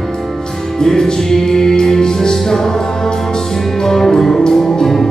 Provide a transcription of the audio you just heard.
If Jesus comes tomorrow.